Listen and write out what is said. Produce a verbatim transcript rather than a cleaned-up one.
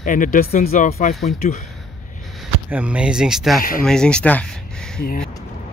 And a distance of five point two. Amazing stuff, amazing stuff. Yeah.